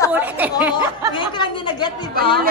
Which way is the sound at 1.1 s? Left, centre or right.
Centre.